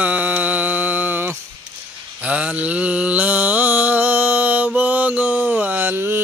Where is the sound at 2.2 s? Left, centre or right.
Right.